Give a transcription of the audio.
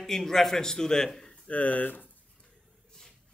In reference to the